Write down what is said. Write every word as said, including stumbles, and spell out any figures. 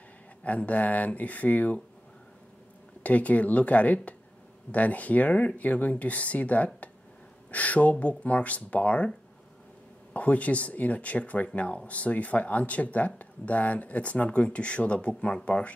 And then if you take a look at it, then here you're going to see that show bookmarks bar, which is you know checked right now. So if I uncheck that, then it's not going to show the bookmark bar.